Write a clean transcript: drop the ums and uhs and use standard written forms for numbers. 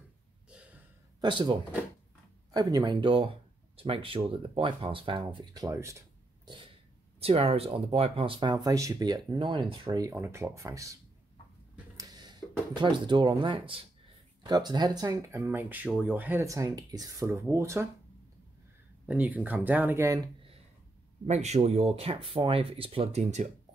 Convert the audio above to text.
First of all, open your main door to make sure that the bypass valve is closed. Two arrows on the bypass valve, they should be at 9 and 3 on a clock face. Close the door on that. Go up to the header tank and make sure your header tank is full of water. Then you can come down again. Make sure your Cat 5 is plugged into